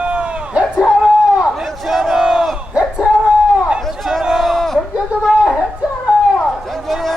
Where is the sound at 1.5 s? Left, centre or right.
Centre.